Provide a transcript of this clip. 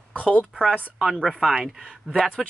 Cold press, unrefined. That's what